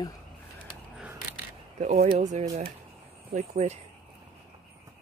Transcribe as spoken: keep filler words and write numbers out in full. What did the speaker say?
The oils or the liquid.